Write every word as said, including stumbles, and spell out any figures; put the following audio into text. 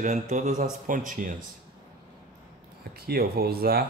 Tirando todas as pontinhas. Aqui eu vou usar.